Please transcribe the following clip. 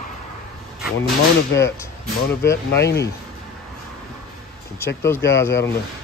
On the Monovette 90. You can check those guys out on the